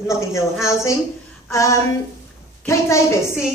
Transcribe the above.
Notting Hill Housing. Kate Davis,